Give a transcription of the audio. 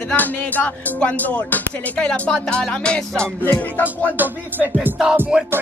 Verdad nega cuando se le cae la pata a la mesa. Le gritan cuando dice que está muerto.